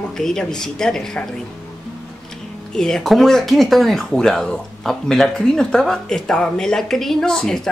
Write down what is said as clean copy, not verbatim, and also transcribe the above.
Que ir a visitar el jardín. Y después, ¿cómo era? ¿Quién estaba en el jurado? ¿Melacrino estaba? Estaba Melacrino, sí.